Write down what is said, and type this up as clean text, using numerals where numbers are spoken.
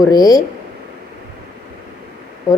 ஒரு.